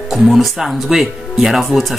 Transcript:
Ku muntu usanzwe yaravutse.